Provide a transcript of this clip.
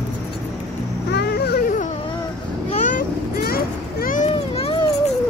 Mama, no, no, no, no.